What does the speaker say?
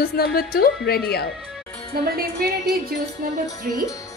Juice number 2 റെഡിയാവും. നമ്മളുടെ immunity juice number 3.